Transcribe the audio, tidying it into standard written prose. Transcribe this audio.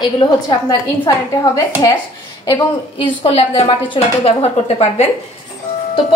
এগুলো হচ্ছে আপনার ইনফারেন্টে হবে গ্যাস, এবং ইউজ করলে আপনারা মাটির চুলাতেও ব্যবহার করতে পারবেন। তো।